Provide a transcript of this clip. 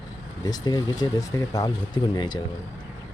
দেশ থেকে গেছে, দেশ থেকে তাল ভর্তি করে নিয়ে আইছে একবারে।